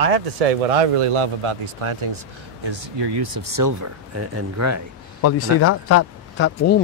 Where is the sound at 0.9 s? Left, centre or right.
Right.